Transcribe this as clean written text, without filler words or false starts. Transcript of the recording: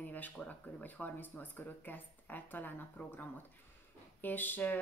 Éves kora körül, vagy 38 körül kezd el talán a programot. És